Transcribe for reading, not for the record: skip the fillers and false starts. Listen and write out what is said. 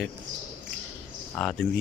आदमी।